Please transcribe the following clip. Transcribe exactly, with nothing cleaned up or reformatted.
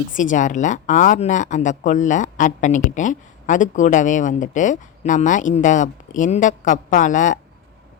Mixie ஜாரில் ஆறுன அந்த கொள்ளை ஆட் பண்ணிக்கிட்டேன். அது கூடவே வந்துட்டு நம்ம இந்த எந்த கப்பால்.